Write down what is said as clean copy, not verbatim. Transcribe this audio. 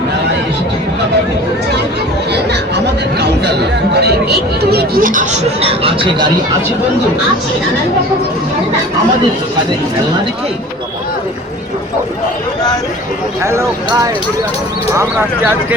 মেলায় এসেছে খোকাবাবু। আমাদের কাউন্টার লক্ষ্য করে একটু এগিয়ে আসুন না। আছে গাড়ি, আছে বন্ধু, আছে নানান রকমের খেলনা। আমাদের দোকানে খেলনা দেখে। হ্যালো গাইস, আমরা আসছি আজকে।